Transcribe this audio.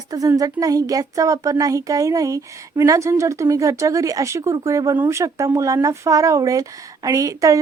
झंझट नाही, गॅसचा वापर नाही, काही नाही. विना झंझट तुम्ही घरच्या घरी अशी कुरकुरे बनवू शकता. मुलांना फार आवडेल आणि.